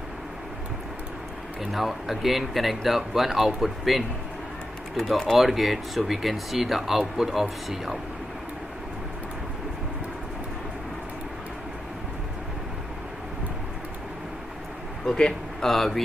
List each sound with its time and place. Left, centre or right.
1.6 s speech: centre
15.1 s a man's voice: centre
15.7 s speech: centre